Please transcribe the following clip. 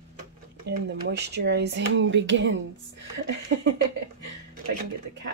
And the moisturizing begins. If I can get the cap.